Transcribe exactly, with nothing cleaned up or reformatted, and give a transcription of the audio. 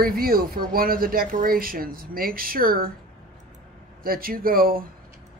Review for one of the decorations, make sure that you go.